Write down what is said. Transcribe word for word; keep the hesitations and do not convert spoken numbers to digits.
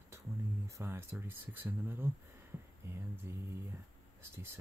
twenty-five thirty-six in the middle, and the S D